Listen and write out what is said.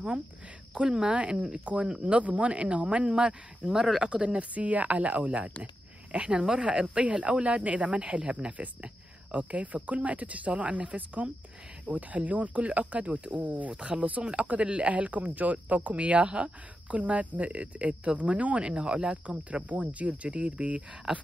كل ما نكون نضمن انه ما نمر العقد النفسية على أولادنا. إحنا نمرها نعطيها لاولادنا إذا ما نحلها بنفسنا. okay، فكل ما أنتم تشتغلون على نفسكم وتحلون كل عقد وتخلصون من العقد اللي أهلكم جوكم إياها، كل ما تضمنون انه أولادكم تربون جيل جديد.